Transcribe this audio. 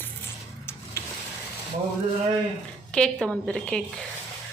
Cake ತೊಗೊಂಡಿದ್ದಾರೆ, cake.